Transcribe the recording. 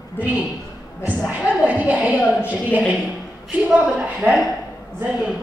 Dream. بس أحلامنا هتيجي حقيقة ولا مش هتيجي حقيقة؟ في بعض الأحلام زي.